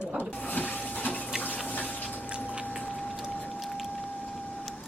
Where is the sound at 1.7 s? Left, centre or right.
Left.